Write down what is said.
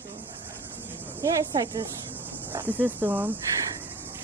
Yeah, it's like this. This is the one.